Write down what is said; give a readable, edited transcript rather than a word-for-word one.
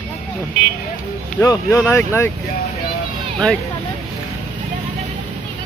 Yo, yo naik, naik. Naik.